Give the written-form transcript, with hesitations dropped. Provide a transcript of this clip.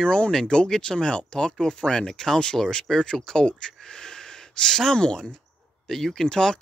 Your own, then go get some help. Talk to a friend, a counselor, a spiritual coach, someone that you can talk